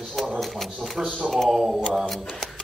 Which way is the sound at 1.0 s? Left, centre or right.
Centre.